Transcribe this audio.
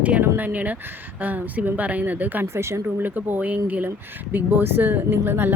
ചെയ്യണമെന്ന് തന്നെയാണ് സിബിൻ പറയുന്നത്. കൺഫെഷൻ റൂമിലൊക്കെ പോയെങ്കിലും ബിഗ് ബോസ് നിങ്ങൾ നല്ല.